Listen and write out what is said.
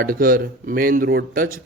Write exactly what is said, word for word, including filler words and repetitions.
Ghatar main road touch.